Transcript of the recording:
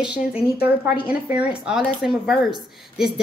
Any third party interference, all that's in reverse. This